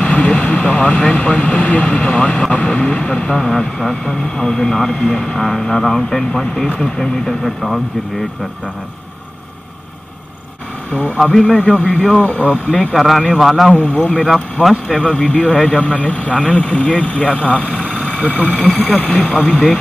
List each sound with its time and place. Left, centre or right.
0.0 s speech: left; by 7.8 s centre
10.9 s speech: left
12.9 s speech: centre
13.7 s speech: left
14.3 s speech: centre
15.0 s speech: left